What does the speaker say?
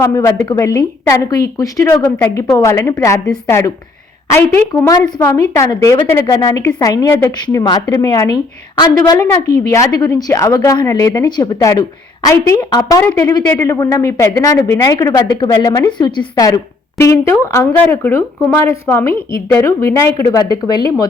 వద్దకు వెళ్లి తనకు ఈ కుష్ఠరోగం తగ్గిపోవాలని ప్రార్థిస్తాడు. అయితే కుమారస్వామి తాను దేవతల గణానికి సైన్యాధ్యక్షుని మాత్రమే అని, అందువల్ల నాకు ఈ వ్యాధి గురించి అవగాహన లేదని చెబుతాడు. అయితే అపార తెలివితేటలు ఉన్న మీ పెద్దనాన్న వినాయకుడి వద్దకు వెళ్ళమని సూచిస్తారు. దీంతో అంగారకుడు, కుమారస్వామి ఇద్దరు వినాయకుడి వద్దకు వెళ్లి.